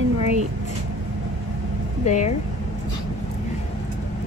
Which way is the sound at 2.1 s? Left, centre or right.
Left.